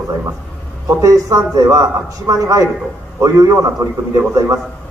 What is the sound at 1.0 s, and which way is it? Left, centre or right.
A man's voice, right.